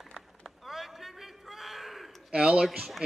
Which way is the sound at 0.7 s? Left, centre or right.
Centre.